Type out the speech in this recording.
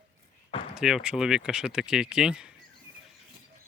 Є у чоловіка ще такий кінь.